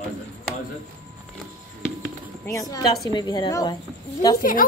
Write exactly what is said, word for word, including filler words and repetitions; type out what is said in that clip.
Hang on, Dusty, move your head out of the way. Dusty, move.